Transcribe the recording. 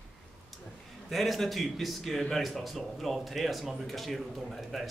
Det här är en sån här typisk bergslagslåda av trä som man brukar se runt om här i.